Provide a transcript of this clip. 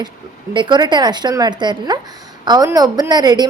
Decorate ಏನು ಅಷ್ಟೊಂದು ಮಾಡ್ತಾ ಇರಲಿಲ್ಲ. ಅವನ್ನೊಬ್ಬನ್ನ ರೆಡಿ.